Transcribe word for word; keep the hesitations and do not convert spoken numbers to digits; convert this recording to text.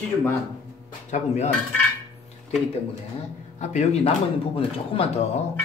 기준만 잡으면 되기 때문에 앞에 여기 남아있는 부분에 조금만 더.